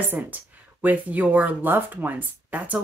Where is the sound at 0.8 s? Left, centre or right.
Right.